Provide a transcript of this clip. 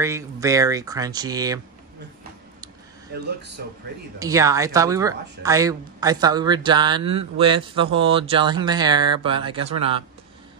Very, very crunchy. It looks so pretty though. Yeah, I thought we were done with the whole gelling the hair, but I guess we're not.